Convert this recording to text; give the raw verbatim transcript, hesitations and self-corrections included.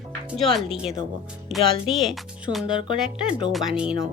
জল দিয়ে দেবো। জল দিয়ে সুন্দর করে একটা ডো বানিয়ে নেবো।